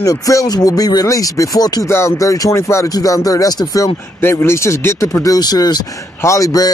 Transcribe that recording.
The films will be released before 2030, 25 to 2030. That's the film date release. Just get the producers, Halle Berry.